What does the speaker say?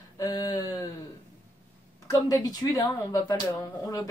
Comme d'habitude, hein, on va pas le, on le